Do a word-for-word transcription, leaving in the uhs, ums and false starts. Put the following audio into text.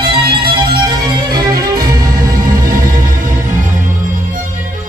(no speech)